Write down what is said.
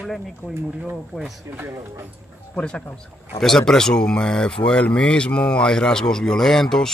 Y murió pues por esa causa. ¿Qué se presume? ¿Fue el mismo? ¿Hay rasgos violentos?